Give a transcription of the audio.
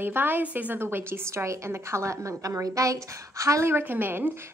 Levi's. These are the Wedgie Straight in the color Montgomery Baked. Highly recommend.